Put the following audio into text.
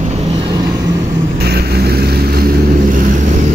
(no speech)